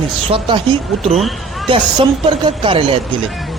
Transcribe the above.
स्वतःही उतरून त्या संपर्क कार्यालयात दिले.